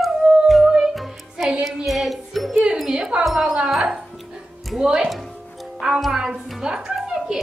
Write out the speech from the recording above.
Ой, сәлеметсіңдер ме, балалар? Ой, амансыз ба, Қазеке?